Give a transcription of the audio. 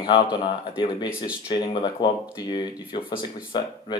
Hard on a daily basis, training with a club? Do you feel physically fit, ready?